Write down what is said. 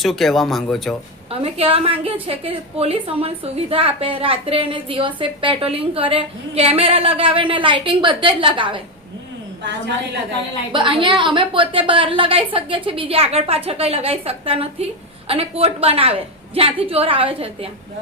શું કહેવા માંગો છો? અમે કહેવા માંગીએ છીએ કે પોલીસ અમને સુવિધા આપે, રાત્રે અને દિવસે પેટ્રોલિંગ કરે, કેમેરા લગાવે ને લાઇટિંગ બધે જ લગાવે. અહીંયા અમે પોતે બહાર લગાવી શકીએ છીએ, બીજે આગળ પાછળ કઈ લગાવી શકતા નથી. અને કોર્ટ બનાવે જ્યાંથી ચોર આવે છે ત્યાં.